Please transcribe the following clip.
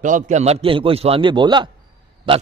तड़प के मरते हैं, कोई स्वामी बोला? बस।